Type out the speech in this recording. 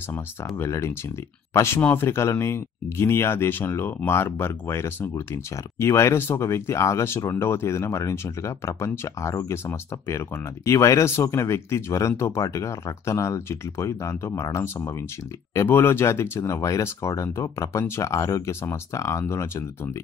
సంస్థ వెల్లడించింది. పశ్చిమాఫ్రికాలోని గినియా దేశంలో మార్బర్గ్ వైరస్ ను గుర్తించారు. ఈ వైరస్ ఒక వ్యక్తి ఆగస్టు 2వ తేదీన మరణించినట్లుగా ప్రపంచ ఆరోగ్య సంస్థ పేర్కొన్నది. ఈ వైరస్ సోకిన వ్యక్తి జ్వరంతో పాటుగా రక్తనాళాలు చిట్లిపోయి దాంతో మరణం సంభవించింది. ఎబోలా జాతికి చెందిన వైరస్ కావడంతో ప్రపంచ ఆరోగ్య సంస్థ ఆందోళన చెందుతుంది.